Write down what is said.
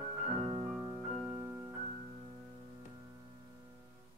(no speech)